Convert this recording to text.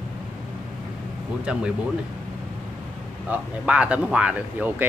414 này. Đó, 3 tấm hòa được thì ok.